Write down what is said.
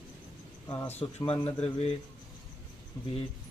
सूक्ष्म अन्नद्रव्ये, बीज.